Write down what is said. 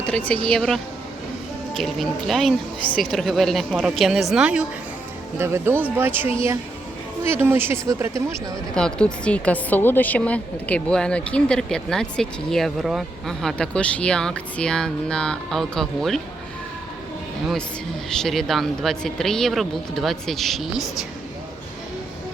30 євро. Кельвін Кляйн. Всіх торгівельних марок я не знаю. Давидов бачу є. Ну, я думаю, щось вибрати можна. Але так, тут стійка з солодощами. Такий Буено Кіндер 15 євро. Ага, також є акція на алкоголь. Ось Шерідан 23 євро, був 26.